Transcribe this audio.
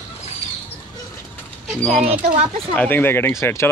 No, no. तो वापस I think they're getting set. चलो।